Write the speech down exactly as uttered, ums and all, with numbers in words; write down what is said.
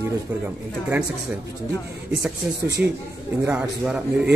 ఈరోజు ప్రోగ్రామ్ ఎంత grand success అనిపించింది. ఈ సక్సెస్ చూసి ఇందిరా ఆర్ట్స్ ద్వారా మీరు.